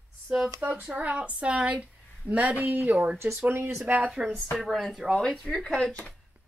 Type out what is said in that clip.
So if folks are outside, muddy, or just want to use the bathroom instead of running through all the way through your coach,